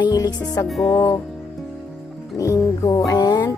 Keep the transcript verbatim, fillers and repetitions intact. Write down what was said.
Mahilig sa sago, mango, and